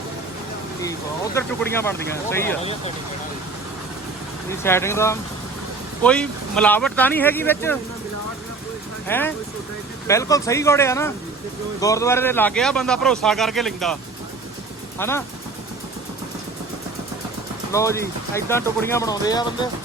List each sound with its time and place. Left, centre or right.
0.8 s speech: centre
2.6 s speech: centre
4.4 s speech: centre
9.0 s speech: centre
17.7 s speech: centre